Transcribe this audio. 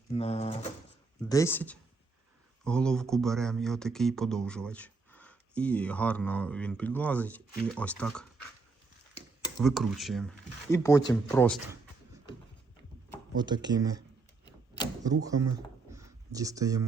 На 10 головку беремо і отакий подовжувач. І гарно він підлазить, і ось так викручуємо. І потім просто отакими рухами дістаємо.